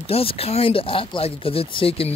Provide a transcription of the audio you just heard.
It does kind of act like it because it's taking